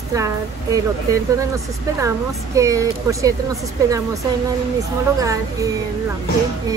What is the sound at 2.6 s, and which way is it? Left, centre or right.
Speech, centre.